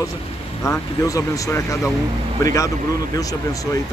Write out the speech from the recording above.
Tá? Que Deus abençoe a cada um. Obrigado, Bruno. Deus te abençoe aí.